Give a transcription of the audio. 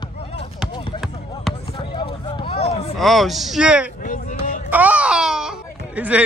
Oh shit! Oh! Is it?